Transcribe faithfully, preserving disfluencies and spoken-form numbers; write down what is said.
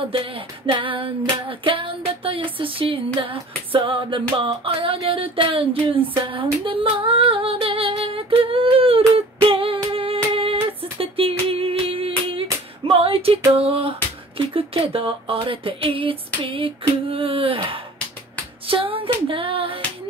でなんだかんだと優しいんだ。それも泳げる単純さでもねくるって素敵。もう一度聞くけど俺って It's big しょうがない。